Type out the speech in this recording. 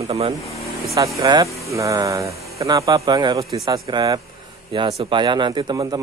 Teman-teman, di subscribe. Nah, kenapa Bang harus di subscribe? Ya, supaya nanti teman-teman.